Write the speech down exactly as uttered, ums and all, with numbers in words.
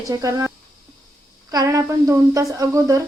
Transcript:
कारण कारण आपण दोन तास अगोदर.